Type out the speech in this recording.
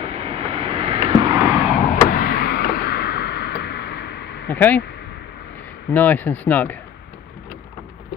Okay, nice and snug.